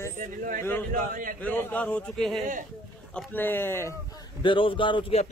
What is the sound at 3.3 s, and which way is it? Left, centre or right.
Speech, left.